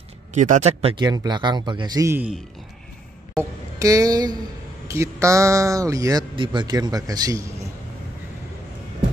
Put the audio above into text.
Kita cek bagian belakang bagasi. Oke, kita lihat di bagian bagasi.